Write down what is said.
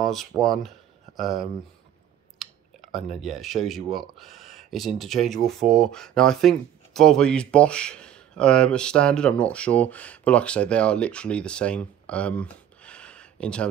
one, and then yeah, it shows you what it's interchangeable for. Now I think Volvo use Bosch as standard, I'm not sure, but like I said, they are literally the same in terms